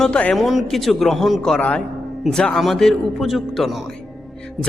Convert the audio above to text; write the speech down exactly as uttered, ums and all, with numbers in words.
এমন কিছু গ্রহণ করায় যা আমাদের উপযুক্ত নয়।